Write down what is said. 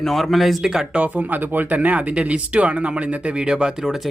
Normalised cut ഓഫും അതുപോലെ തന്നെ അതിന്റെ ലിസ്റ്റുമാണ് നമ്മൾ ഇന്നത്തെ വീഡിയോ ഭാഗത്തിലൂടെ.